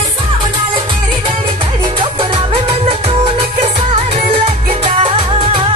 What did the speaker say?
حساب نال تیری رہنی بہنی گھبراوے، مینوں توں نقصان لگدا۔